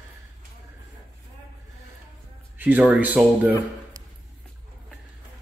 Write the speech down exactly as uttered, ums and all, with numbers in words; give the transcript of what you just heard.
She's already sold though.